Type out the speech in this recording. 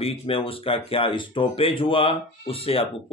बीच में उसका क्या स्टॉपेज हुआ, उससे आपको।